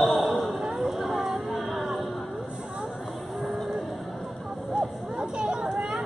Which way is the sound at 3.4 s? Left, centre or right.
Centre.